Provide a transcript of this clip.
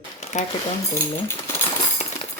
Packet ಉಂಟು ಇಲ್ಲಿ.